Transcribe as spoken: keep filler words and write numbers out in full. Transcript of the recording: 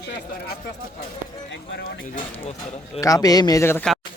এই যে অবস্থাটা। কাপে মেয়ে জায়গাটা।